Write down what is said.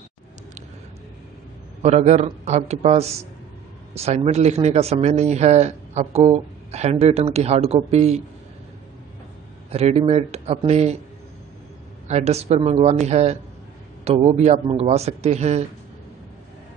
और अगर आपके पास असाइनमेंट लिखने का समय नहीं है, आपको हैंड रिटन की hard copy readymade अपने एड्रेस पर मंगवानी है तो वो भी आप मंगवा सकते हैं।